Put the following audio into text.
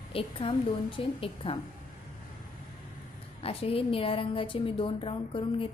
एक खांब, 2 चेन, एक खांब, असे हे निळ्या रंगाचे मी 2 राऊंड करून घेतले.